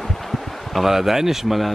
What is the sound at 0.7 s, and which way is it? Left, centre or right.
Speech, centre.